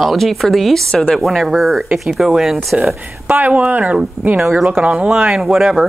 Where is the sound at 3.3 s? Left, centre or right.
Right.